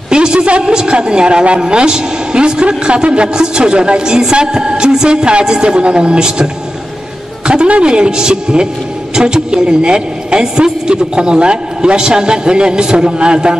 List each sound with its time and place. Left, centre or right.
0.1 s a man's voice: right